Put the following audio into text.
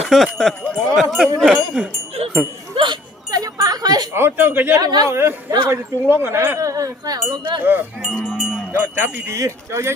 บ่ บ่เป็นหยัง เจ้าอย่าปาข่อย เอา เจ้าก็อย่าเว้าเด้อ เดี๋ยวข่อยจะจูงลงอะนะ เออ เออ ข่อยเอาลงเด้อ เออ เจ้าจับดีๆ เจ้าอย่า